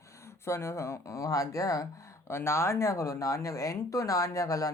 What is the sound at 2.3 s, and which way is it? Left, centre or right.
Speech, left.